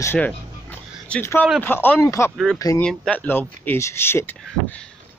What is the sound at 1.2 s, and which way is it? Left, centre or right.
Speech, left.